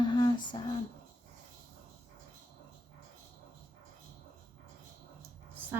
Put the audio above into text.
53